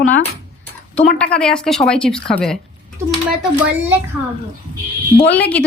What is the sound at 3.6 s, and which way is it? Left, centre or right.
Speech, centre.